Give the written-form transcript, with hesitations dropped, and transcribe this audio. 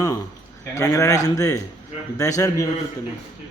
ক্যাংরা খাইছেন দে দেশের বিয়ে করতে না।